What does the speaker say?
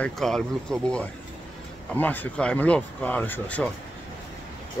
I call mi likkle bwoy. A Masicka mi love call so. So